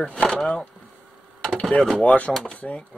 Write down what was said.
Come out, be able to wash on the sink.